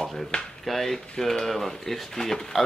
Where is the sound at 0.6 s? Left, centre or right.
Centre.